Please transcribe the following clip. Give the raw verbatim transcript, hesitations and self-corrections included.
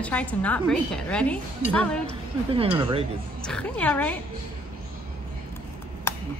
Try to not break it. Ready? Salud. I think I'm gonna break it. Yeah, right?